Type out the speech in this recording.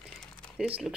This looks